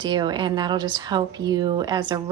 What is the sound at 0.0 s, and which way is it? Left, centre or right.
A woman's voice, centre.